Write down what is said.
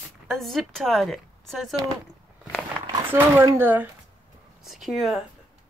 I zip tied it, so it's all under secure.